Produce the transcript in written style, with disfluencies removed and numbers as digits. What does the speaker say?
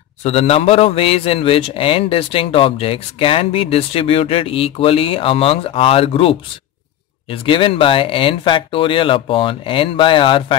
So the number of ways in which n distinct objects can be distributed equally amongst r groups is given by n factorial upon n by r.